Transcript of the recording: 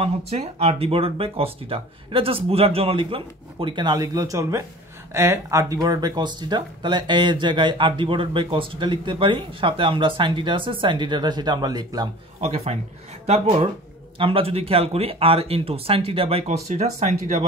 হচ্ছে r divided by cos theta। এটা just বোঝার জন্য লিখলাম, পরীক্ষা না লিখলেও চলবে। A r divided by cos theta, তাহলে এ এর জায়গায় r divided by cos theta লিখতে পারি, সাথে আমরা সাইন থিটা আছে, সাইন থিটাটা সেটা আমরা লিখলাম। Okay fine. তারপর আমরা যদি খেয়াল করি r into sine theta by cos theta, sine theta.